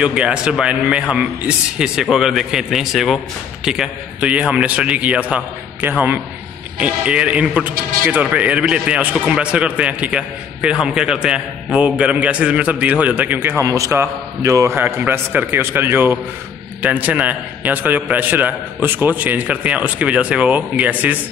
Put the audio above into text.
जो gas turbine में हम इस हिस्से को अगर देखें, इतने हिस्से को, ठीक है, तो ये हमने स्टडी किया था कि हम एयर इनपुट के तौर पे एयर भी लेते हैं, उसको कंप्रेसर करते हैं, ठीक है, फिर हम क्या करते हैं, वो गर्म गैसेज में तब्दील हो जाता है क्योंकि हम उसका जो है कंप्रेस करके उसका जो टेंशन है या उसका जो प्रेशर है उसको चेंज करते हैं, उसकी वजह से वो गैसेस।